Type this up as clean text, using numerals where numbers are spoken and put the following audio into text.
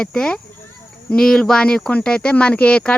అయితే నీళ్ళు బాగానే అయితే మనకి ఏ కాడ.